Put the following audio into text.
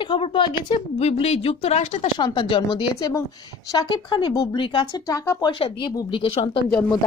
খবর পাওয়া গেছে বুবলি যুক্তরাষ্ট্রে তার সন্তান জন্ম দিয়েছে এবং শাকিব খান বুবলির কাছে টাকা পয়সা দিয়ে বুবলিকে সন্তান জন্ম।